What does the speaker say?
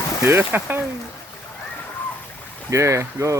Yeah. Yeah, go.